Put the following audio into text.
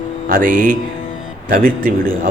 அதை தவிர்த்து விடு.